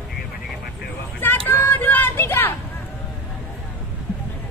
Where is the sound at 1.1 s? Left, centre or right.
Left.